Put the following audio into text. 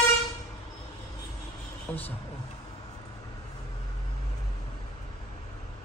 Ôi giời ơi.